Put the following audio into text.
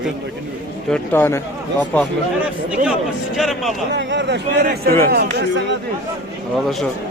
4 tane kapaklı. Yapma sikerim valla. Evet. Arkadaşlar.